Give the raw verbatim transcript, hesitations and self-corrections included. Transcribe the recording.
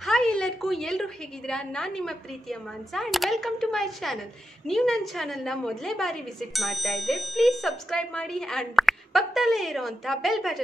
Hi ಎಲ್ಲರಿಗೂ, ಎಲ್ಲರೂ ಹೇಗಿದ್ದೀರಾ? ನಾನು ನಿಮ್ಮ ಪ್ರೀತಿಯ ಮಾನ್ಸ and welcome to my channel. ನೀವು ನನ್ನ ಚಾನಲ್ನ ಮೊದಲೇ ಬಾರಿ ವಿಸಿಟ್ ಮಾಡ್ತಾ ಇದ್ದರೆ ಪ್ಲೀಸ್ ಸಬ್ಸ್ಕ್ರೈಬ್ ಮಾಡಿ ಆ್ಯಂಡ್ ಪಕ್ಕದಲ್ಲೇ ಇರೋವಂಥ ಬೆಲ್ ಬಟನ್.